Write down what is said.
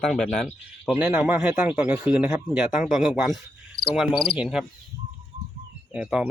ตั้งแบบนั้น ผมแนะนำว่าให้ตั้งตอนกลางคืนนะครับ อย่าตั้งตอนกลางวัน กลางวันมองไม่เห็นครับ ตอน